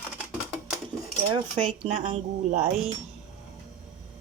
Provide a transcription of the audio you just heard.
Perfect na ang gulay.